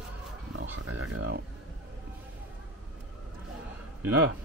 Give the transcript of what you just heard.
Una hoja que haya quedado. Y nada.